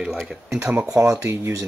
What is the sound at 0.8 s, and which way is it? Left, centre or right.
Speech, right.